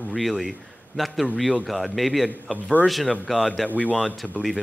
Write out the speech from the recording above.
Really, not the real God, maybe a version of God that we want to believe in.